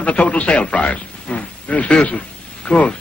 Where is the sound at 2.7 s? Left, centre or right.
Centre.